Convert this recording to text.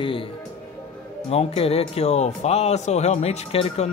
vão querer que eu faça ou realmente querem que eu